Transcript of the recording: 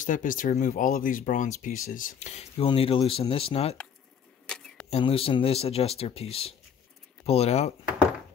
Step is to remove all of these bronze pieces. You will need to loosen this nut and loosen this adjuster piece. Pull it out.